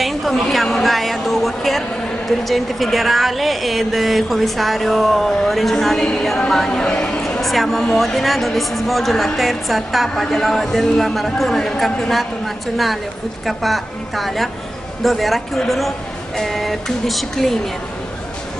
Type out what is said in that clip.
Mi chiamo Gaia Dowacher, dirigente federale ed commissario regionale Emilia Romagna. Siamo a Modena, dove si svolge la terza tappa della maratona del campionato nazionale WK Italia, dove racchiudono più discipline.